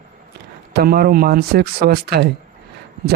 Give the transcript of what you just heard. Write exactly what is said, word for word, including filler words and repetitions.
તમારું માનસિક સ્વાસ્થ્ય.